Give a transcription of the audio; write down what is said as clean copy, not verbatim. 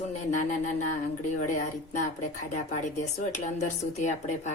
ને નાના નાના આંગળી વડે આ રીતના આપણે ખાડા પાડી દેશું, એટલે અંદર સુધી આપણે.